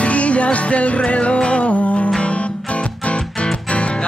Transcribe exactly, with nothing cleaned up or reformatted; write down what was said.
Pillas del reloj.